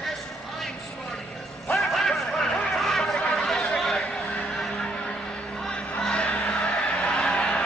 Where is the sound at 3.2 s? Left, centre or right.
Centre.